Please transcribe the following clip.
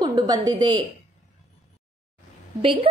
ಬಂದಿದೆ. ಬೆಂಗಳೂರು.